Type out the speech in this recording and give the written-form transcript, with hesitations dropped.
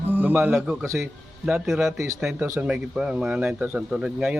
Lumalago kasi dati-rati is 9,000 mahigit pa, mga 9,200. Ngayon,